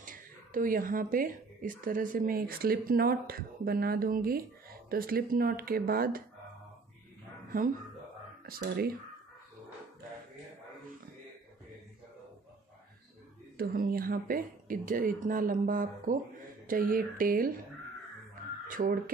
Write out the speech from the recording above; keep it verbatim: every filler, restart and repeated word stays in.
तो यहाँ पे इस तरह से मैं एक स्लिप not बना दूंगी। तो स्लिप not के बाद हम सॉरी तो हम यहाँ पे इतना लंबा आपको चाहिए टेल छोड़ के।